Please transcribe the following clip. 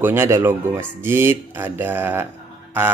Logonya ada logo masjid, ada.